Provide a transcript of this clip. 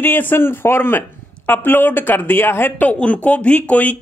Form upload कर दिया है तो उनको भी कोई।